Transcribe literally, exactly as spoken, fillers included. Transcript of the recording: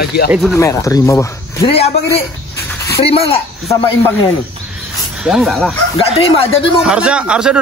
Eh, sudut merah. Terima, Bah. Jadi abang ini terima nggak sama imbangnya ini? Ya enggak lah. Nggak terima. Jadi mau harusnya harusnya.